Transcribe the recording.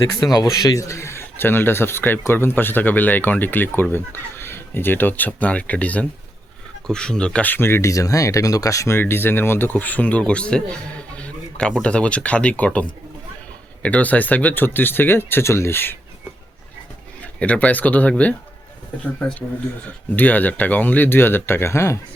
দেখছেন অবশ্যই চ্যানেলটা সাবস্ক্রাইব করবেন, পাশে থাকা বেল আইকনটি ক্লিক করবেন। এই যে এটা হচ্ছে আপনার আরেকটা ডিজাইন, খুব সুন্দর কাশ্মীরি ডিজাইন। হ্যাঁ, এটা কিন্তু কাশ্মীরি ডিজাইনের মধ্যে খুব সুন্দর করছে। কাপড়টা থাকবে হচ্ছে খাদি কটন। এটারও সাইজ থাকবে 36 থেকে 46। এটার প্রাইস কত থাকবে? এটার প্রাইস পড়বে 2000। 2000 টাকা, অনলি 2000 টাকা। হ্যাঁ।